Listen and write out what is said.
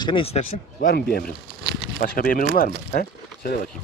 Başka ne istersin? Var mı bir emrin? Başka bir emrin var mı? He? Söyle bakayım.